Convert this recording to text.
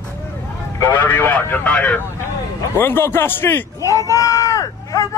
Go wherever you want, just not here. We're gonna go across the street. Walmart!